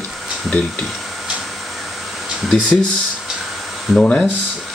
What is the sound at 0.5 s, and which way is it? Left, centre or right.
Speech, left.